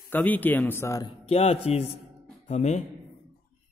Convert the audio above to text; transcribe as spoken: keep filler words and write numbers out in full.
कवि के अनुसार क्या चीज़ हमें।